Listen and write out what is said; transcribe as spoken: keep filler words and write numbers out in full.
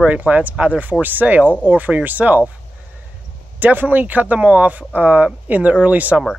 Plants, either for sale or for yourself, definitely cut them off uh, in the early summer.